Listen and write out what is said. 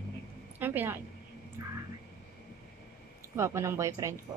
Ang pinakita? Gwapo ng boyfriend ko.